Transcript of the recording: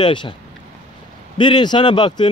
Yaşar. Bir insana baktığınız